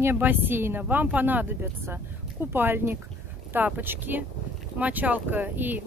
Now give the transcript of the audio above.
Бассейна вам понадобится купальник, тапочки, мочалка и